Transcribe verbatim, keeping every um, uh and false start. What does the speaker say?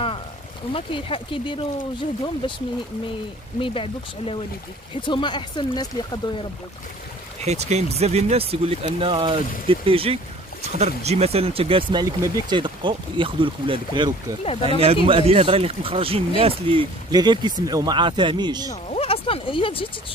هما كيديروا جهدهم باش ما ما يبعدوكش على والديك، حيت هما أحسن الناس اللي يقدروا يربوك. حيت كاين بزاف ديال الناس تيقول لك ان D P G تقدر تجي مثلا انت جالس ما عليك ما بيك، تيدقوا ياخذوا لك ولادك غير هكاك. يعني هادو هذه الهضرة اللي مخرجين الناس اللي اللي غير كيسمعوا ما فاهمينش. هو أصلا الا جيتي.